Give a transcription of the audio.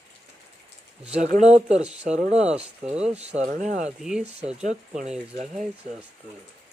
जगणं तर सरणं असतं, सरण्याआधी सजगपणे जगायचं असतं.